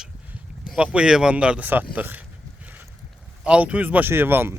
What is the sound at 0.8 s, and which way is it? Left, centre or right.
Speech, centre.